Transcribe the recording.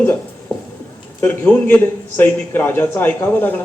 जा. तर घेऊन गेले सैनिक, राजाचं ऐकावं लागणार.